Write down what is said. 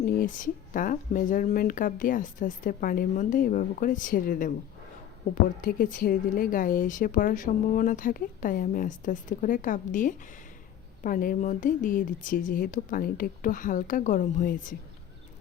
নিয়েছি, তা measurement cup দিয়ে আস্তে আস্তে পানির মধ্যে এভাবে করে ছেড়ে দেব। উপর থেকে ছেড়ে দিলে গায়ে এসে পড়ার সম্ভাবনা থাকে, তাই আমি আস্তে আস্তে করে কাপ দিয়ে পানির মধ্যে দিয়ে দিচ্ছি, যেহেতু পানিটা একটু হালকা গরম হয়েছে।